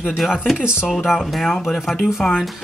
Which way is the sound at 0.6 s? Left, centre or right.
Right.